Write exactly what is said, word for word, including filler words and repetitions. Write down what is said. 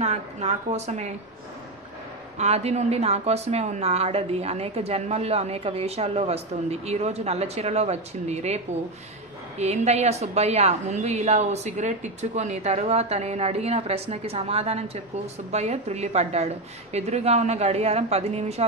నాకోసమే ఆది నుండి నాకోసమే ఉన్న ఆడది అనేక జన్మల్లో అనేక వేషాల్లో వస్తుంది. ఈరోజు నల్లచీరలో వచ్చింది. రేపు. ఏందయ్యా సుబ్బయ్యా! ముందు ఇలా ఓ సిగరెట్టు ఇచ్చుకొని తరువాత నేనడిగిన ప్రశ్నకి సమాధానం చెప్పు. సుబ్బయ్య త్రుళ్ళిపడ్డాడు. ఎదురుగా ఉన్న గడియారం పది నిమిషాలు.